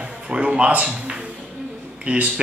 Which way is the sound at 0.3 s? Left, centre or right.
Right.